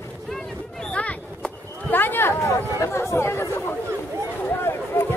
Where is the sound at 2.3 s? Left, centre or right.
Left.